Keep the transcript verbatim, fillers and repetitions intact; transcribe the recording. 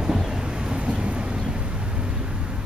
(no speech)